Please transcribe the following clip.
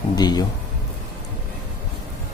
Ndiyo.